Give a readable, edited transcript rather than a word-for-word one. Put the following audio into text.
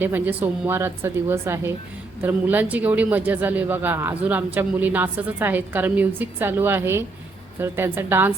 म्हणजे सोमवाराचा दिवस आहे. तर मुलांची केवढी मजा चालू आहे बघा. अजून आमच्या मुली नाचतच आहेत, कारण म्युझिक चालू आहे, तर त्यांचा डान्स.